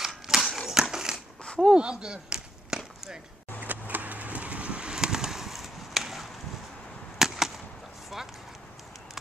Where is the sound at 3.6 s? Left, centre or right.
Right; by 8.3 s centre.